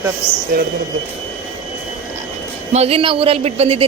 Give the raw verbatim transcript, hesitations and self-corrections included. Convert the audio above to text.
ಎರಡು ದಿನದ್ದು. ಮಗನ ಊರಲ್ಲಿ ಬಿಟ್ಟು ಬಂದಿದ್ದೀರಿ.